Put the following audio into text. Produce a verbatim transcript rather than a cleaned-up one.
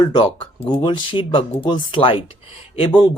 Doc, Google sheet বা Google slide এবং।